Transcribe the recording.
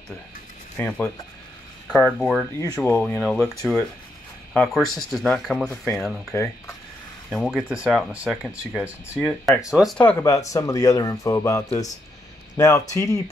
The pamphlet, cardboard, usual, you know, look to it. Of course, this does not come with a fan, okay? And we'll get this out in a second so you guys can see it. All right, so let's talk about some of the other info about this. Now, TDP.